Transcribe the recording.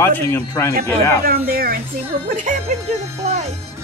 Watching him trying to get out. Put it on there and see what would happen to the fly.